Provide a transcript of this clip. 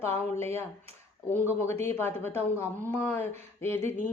பாவம் இல்லையா? உங்கள் முகத்தையே பார்த்து பார்த்து அவங்க அம்மா எது நீ.